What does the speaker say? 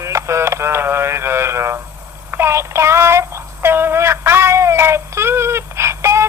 Şeker beni alla git.